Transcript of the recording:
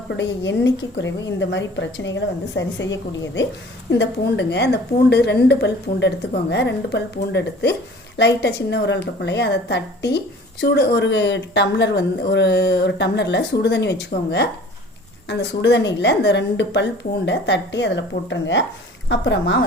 எண்ணிக்கை குறைவு, இந்த மாதிரி பிரச்சனைகளை வந்து சரி செய்யக்கூடியது இந்த பூண்டுங்க. இந்த பூண்டு 2 பல் பூண்டு எடுத்துக்கோங்க. 2 பல் பூண்டு எடுத்து லைட்டாக சின்ன உரல் இருக்கும் இல்லையா, அதை தட்டி சூடு ஒரு டம்ளர் வந்து ஒரு டம்ளரில் சுடு தண்ணி வச்சுக்கோங்க. அந்த சுடு தண்ணியில் இந்த 2 பல் பூண்டை தட்டி அதில் போட்டுருங்க. அப்புறமா.